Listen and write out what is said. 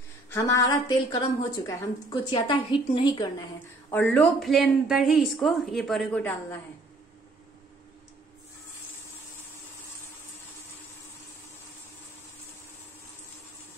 हमारा तेल गर्म हो चुका है, हमको ज़्यादा हीट नहीं करना है और लो फ्लेम पर ही इसको ये बड़े को डालना है।